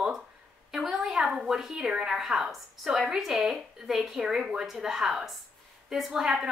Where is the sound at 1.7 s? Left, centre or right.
Centre.